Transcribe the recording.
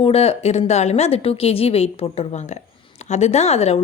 கூட இருந்தாலுமே அது 2 kg wait போட்டுருவாங்க. அதுதான் அதில்.